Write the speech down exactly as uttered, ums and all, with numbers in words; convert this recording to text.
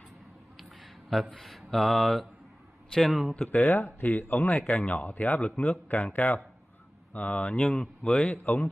À, à, trên thực tế thì ống này càng nhỏ thì áp lực nước càng cao, à, nhưng với ống.